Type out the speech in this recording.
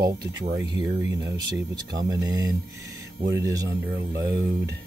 Voltage right here, you know, see if it's coming in, what it is under a load.